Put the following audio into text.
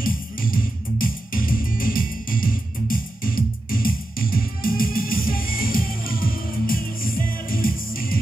(no speech)